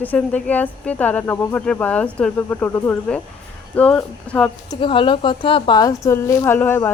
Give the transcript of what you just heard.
Station থেকে আসবে তারা নবাবহাটের বাস ধরবে বা টোটো ধরবে। তো সব থেকে ভালো কথা বাস ধরলেই ভালো হয়।